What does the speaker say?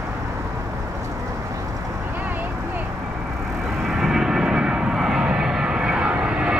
Mirá, este.